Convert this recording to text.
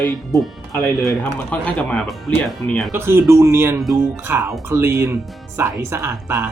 บุบอะไรเลยนะครับ มันค่อนข้างจะมาแบบเรียบเนียน ก็คือดูเนียนดูขาว clean ใสสะอาดตา